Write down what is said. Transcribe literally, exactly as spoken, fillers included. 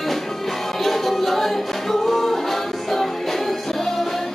一夢裏呼喊十秒。